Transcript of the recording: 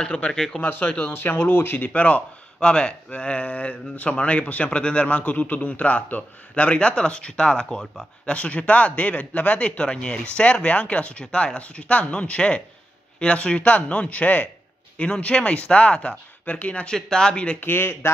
Perché come al solito non siamo lucidi, però vabbè, insomma non è che possiamo pretendere manco tutto d'un tratto. L'avrei data alla società la colpa. La società deve, l'aveva detto Ranieri, serve anche la società, e la società non c'è. E la società non c'è. E non c'è mai stata, perché è inaccettabile che da